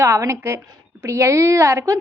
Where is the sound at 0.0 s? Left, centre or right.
Right.